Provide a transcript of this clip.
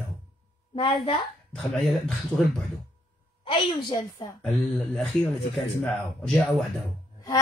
ماذا؟ دخل معايا، دخلته غير بوحده. أي جلسة؟ الأخيرة التي كانت معه، جاء وحده.